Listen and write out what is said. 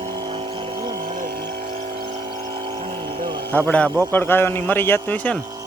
આપણે આ બોકડ કાયોની મરી જતું છે ને.